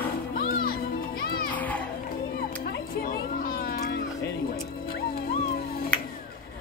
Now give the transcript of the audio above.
Mom! Dad! Hi, Timmy. Hi. Anyway.